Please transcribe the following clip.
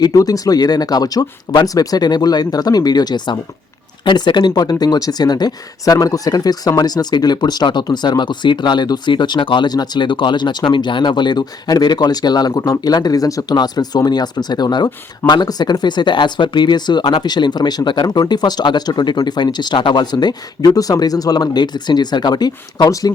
ఈ టూ థింగ్స్లో ఏదైనా కావచ్చు. Once website enable అయిన తర్వాత మేము వీడియో చేస్తాము. And second important thing వచ్చేసి ఏంటంటే, సార్, మనకు సెకండ్ ఫేజ్కి సంబంధించిన స్కెడ్యూల్ ఎప్పుడు స్టార్ట్ అవుతుంది సార్? మాకు సీట్ రాలేదు, సీట్ వచ్చినా కాలేజ్ నచ్చలేదు, కాలేజ్ నచ్చినా మేము జాయిన్ అవ్వలేదు, అండ్ వేరే కాలేజ్కి వెళ్ళాలనుకుంటున్నాం, ఇలాంటి రీజన్స్ చెప్తున్న aspirants, so many aspirants అయితే ఉన్నారు. మనకు సెకండ్ ఫేజ్ అయితే as per previous unofficial information ప్రకారం 21st August 2025 నుంచి స్టార్ట్ అవ్వాల్సిందే. Due to some reasons వల్ల మనకు డేట్స్ ఎక్స్టెండ్ చేశారు కాబట్టి కౌన్సిలింగ్.